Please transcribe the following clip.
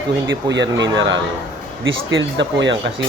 Kung hindi po yan mineral. Distilled na po yan kasi.